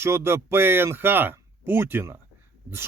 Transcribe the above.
Щодо ПНХ Путіна.